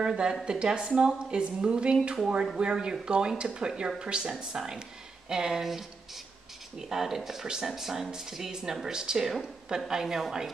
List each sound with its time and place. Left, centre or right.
0.0 s speech: centre